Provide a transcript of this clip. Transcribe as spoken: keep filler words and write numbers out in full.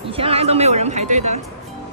以前来都没有人排队的。